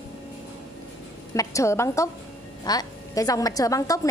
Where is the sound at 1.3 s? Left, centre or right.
Centre.